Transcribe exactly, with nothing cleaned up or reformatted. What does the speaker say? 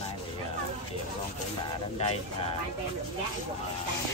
Nay thì chị Hồng Loan cũng đã đến đây à, à,